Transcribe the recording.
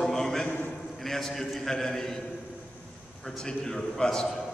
A moment and ask you if you had any particular questions.